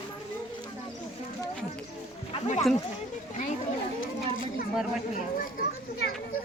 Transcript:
बरबटी.